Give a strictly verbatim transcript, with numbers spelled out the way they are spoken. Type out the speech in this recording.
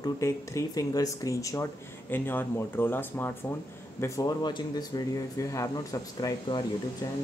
To take three finger screenshot in your Motorola smartphone. Before watching this video, if you have not subscribed to our YouTube channel,